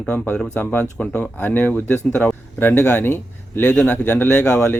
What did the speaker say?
10 రూపాయలు సంపాదించుకుంటాం అనే ఉద్దేశంతో రండి. కానీ లేదు నాకు జనరలే కావాలి.